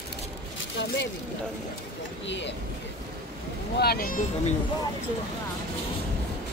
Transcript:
Don't know.